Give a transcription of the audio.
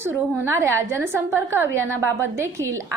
सुरू होणाऱ्या जनसंपर्क अभियानाबाबत देखील.